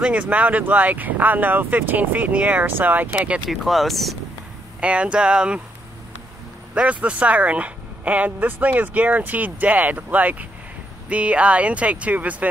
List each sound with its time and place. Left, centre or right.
0.0 s speech: right
3.4 s speech: centre
4.7 s speech: centre
6.7 s speech: right